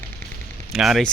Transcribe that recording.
আর এই।